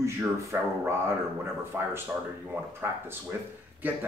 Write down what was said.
Use your ferro rod or whatever fire starter you want to practice with. Get